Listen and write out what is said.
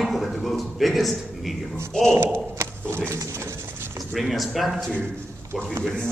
That the world's biggest medium of all, called the internet, is bringing us back to what we really.